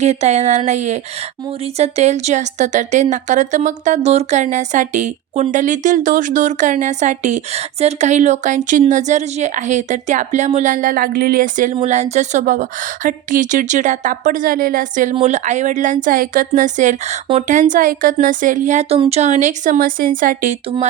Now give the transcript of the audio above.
घेता येणार नाही आहे. मोहरीचं तेल जे असतं तर ते नकारात्मकता दूर करण्यासाठी, कुंडलीतील दोष दूर करण्यासाठी, जर काही लोकांची नजर जी आहे तर ती आपल्या मुलांना लागलेली असेल, मुलांचा स्वभाव हट्टी, चिडचिडा, तापट झालेला असेल, मुलं आईवडिलांचं ऐकत नसेल, मोठ्यांचं ऐकत नसेल, ह्या तुमच्या अनेक समस्यांसाठी तुम्हाला.